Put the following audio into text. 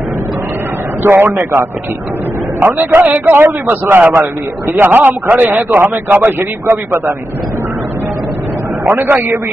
तो उन्होंने कहा कि ठीक है। हमने कहा एक और भी मसला है हमारे लिए कि यहाँ हम खड़े हैं तो हमें काबा शरीफ का भी पता नहीं। उन्होंने कहा ये भी।